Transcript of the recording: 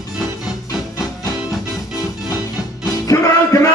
Come on, come on.